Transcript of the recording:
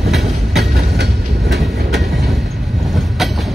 (no speech)